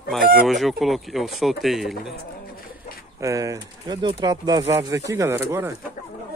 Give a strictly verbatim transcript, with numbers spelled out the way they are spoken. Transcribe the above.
Mas hoje eu coloquei, eu soltei ele, né? É, já deu o trato das aves aqui, galera. Agora